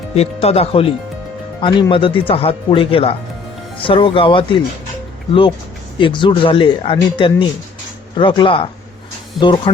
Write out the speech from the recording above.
एकता दाखवली आणि मदतीचा हात पुढे केला. सर्व गावातील लोक एकजूट झाले आणि त्यांनी ट्रकला दोरखंड.